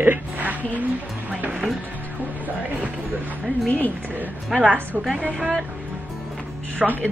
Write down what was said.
Packing my new tote bag. I've been meaning to. My last tote bag I had shrunk in.